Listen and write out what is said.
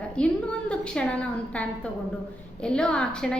ಇನ್ನೊಂದು ಕ್ಷಣನ ಒಂದು ಟೈಮ್ ತೊಗೊಂಡು ಎಲ್ಲೋ ಆ ಕ್ಷಣ.